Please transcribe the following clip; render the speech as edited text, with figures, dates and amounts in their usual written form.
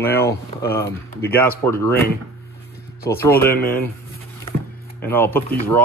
Now the gas ported ring, so I'll throw them in and I'll put these